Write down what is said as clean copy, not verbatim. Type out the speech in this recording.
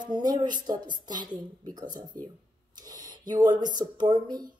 Never stopped studying because of you. You always support me.